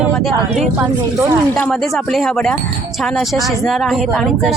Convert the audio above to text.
मध्ये अगदी 2 मिनिटामध्येच आपले ह्या वड्या छान अशा शिजणार आहेत आणि.